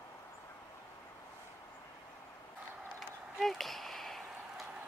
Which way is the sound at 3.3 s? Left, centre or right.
Centre.